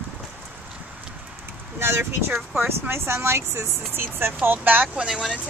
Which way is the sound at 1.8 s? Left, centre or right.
Right.